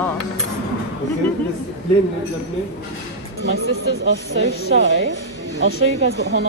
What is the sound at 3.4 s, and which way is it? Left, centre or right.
A woman's voice, right.